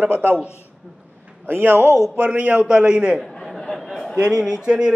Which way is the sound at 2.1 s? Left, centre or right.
Right.